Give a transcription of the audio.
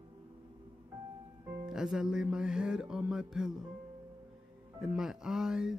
As I lay my head on my pillow and my eyes